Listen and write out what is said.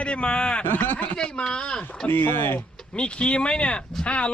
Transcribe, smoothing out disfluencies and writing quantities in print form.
ได้มา ให้ได้มา นี่ไง มีครีมไหมเนี่ย5